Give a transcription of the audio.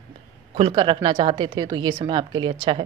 खुलकर रखना चाहते थे, तो ये समय आपके लिए अच्छा है।